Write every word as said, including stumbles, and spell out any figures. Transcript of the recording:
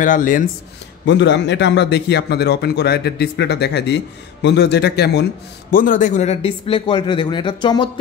Lens. বন্ধুরা, এটা আমরা দেখি আপনাদের ওপেন করা, এটা ডিসপ্লেটা দেখাই দিই বন্ধুরা যেটা কেমন। বন্ধুরা দেখুন, এটা ডিসপ্লে কোয়ালিটিটা দেখুন, এটা চমৎকার।